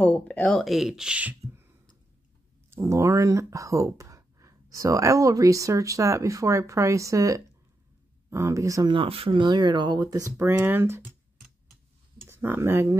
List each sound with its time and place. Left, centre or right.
0.0 s speech: centre
0.7 s speech: centre
2.7 s speech: right
8.8 s speech: right
10.4 s speech: right
12.3 s speech: right